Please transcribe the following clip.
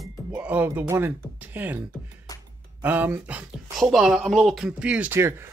of the 1 in 10. Hold on, I'm a little confused here.